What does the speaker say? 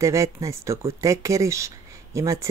19. u Tekeriš ima.